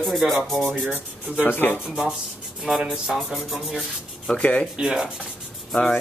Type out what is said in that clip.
I got a hole here because there's not any sound coming from here. Okay. Yeah. All right.